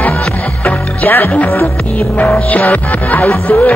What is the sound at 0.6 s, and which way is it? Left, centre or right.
Speech, left.